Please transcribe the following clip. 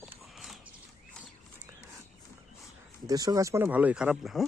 150 গাছ মানে ভালোই, খারাপ না। হ্যাঁ।